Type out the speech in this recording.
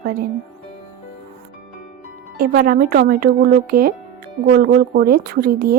পারেন। এবার আমি টমেটোগুলোকে গোল গোল করে ছুরি দিয়ে